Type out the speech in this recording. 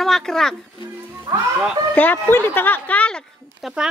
Wakirak. Ke pwili de kahlek. De pahn.